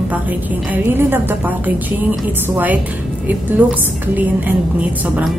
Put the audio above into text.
Packaging. I really love the packaging. It's white. It looks clean and neat. Sobrang